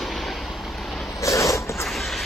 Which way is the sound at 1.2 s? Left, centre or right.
Left.